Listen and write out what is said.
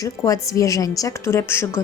Przykład zwierzęcia, które przygotowano.